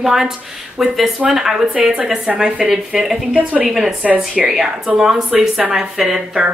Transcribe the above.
Want with this one, I would say it's like a semi-fitted fit. I think that's what even it says here. Yeah, it's a long sleeve semi-fitted